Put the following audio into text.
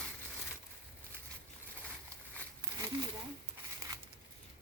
เห็นอยู่ได้